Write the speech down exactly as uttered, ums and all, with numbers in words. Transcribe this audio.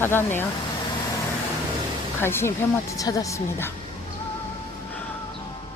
찾았네요. 간신히 펫마트 찾았습니다.